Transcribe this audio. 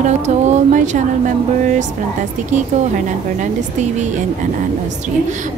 Out to all my channel members, Fantastic Kiko, Hernan Fernandez TV, and Anan Austria.